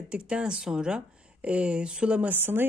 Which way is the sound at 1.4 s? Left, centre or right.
Right.